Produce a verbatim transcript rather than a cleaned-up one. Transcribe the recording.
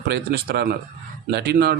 ప్రయత్నిస్తారన్నారు. నటీనటులు.